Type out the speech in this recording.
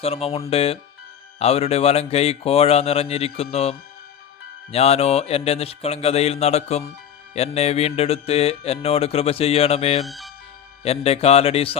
ദുഷ്കർമ്മമുണ്ട്. അവരുടെ വലങ്കൈ കോഴ നിറഞ്ഞിരിക്കുന്നു. ഞാനോ എന്റെ നിഷ്കളങ്കതയിൽ നടക്കും. എന്നെ വീണ്ടെടുത്ത് എന്നോട് കൃപ ചെയ്യണമേ. എന്റെ കാലടി.